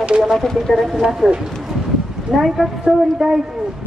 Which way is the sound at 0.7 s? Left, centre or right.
Centre.